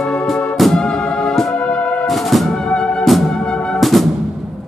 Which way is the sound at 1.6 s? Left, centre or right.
Left.